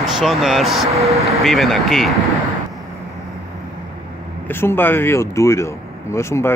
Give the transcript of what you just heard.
Personas viven aquí. Es un barrio duro, no es un barrio.